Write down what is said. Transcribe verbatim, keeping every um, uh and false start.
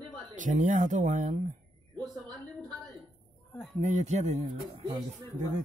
छनिया हो तो वहाँ वो सवाल नहीं उठा रहे हैं। नहीं ये थिया दे। हाँ, दे दे।